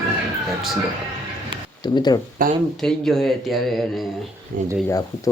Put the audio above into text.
Let's go. તો મિત્રો, time થઈ ગયો છે અત્યારે અને એ જોઈએ આ તો.